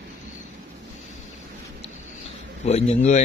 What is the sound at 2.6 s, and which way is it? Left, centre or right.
Speech, left.